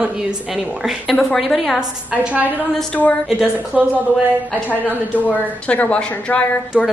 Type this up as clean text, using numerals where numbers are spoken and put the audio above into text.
Use anymore. And before anybody asks, I tried it on this door. It doesn't close all the way. I tried it on the door to like our washer and dryer. Door